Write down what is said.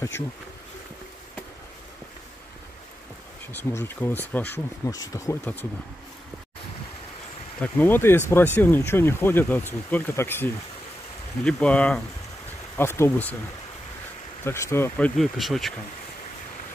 Хочу. Сейчас, может быть, кого-то спрошу. Может, что-то ходит отсюда. Так, ну вот я и спросил, ничего не ходит отсюда, только такси. Либо автобусы. Так что пойду я пешочком.